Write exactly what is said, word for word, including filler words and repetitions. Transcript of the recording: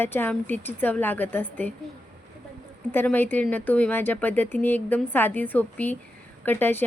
आमटीची चव लागत असते. तर मैत्रिणींनो, तुम्ही माझ्या पद्धतीने एकदम साधी सोपी कटाची.